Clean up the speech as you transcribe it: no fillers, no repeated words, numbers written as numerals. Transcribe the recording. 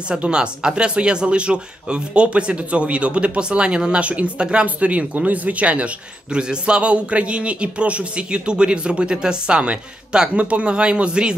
До нас. Адресу я залишу в описі до цього відео. Буде посилання на нашу інстаграм-сторінку. Ну і звичайно ж, друзі, слава Україні! І прошу всіх ютуберів зробити те саме. Так, ми допомагаємо з різних.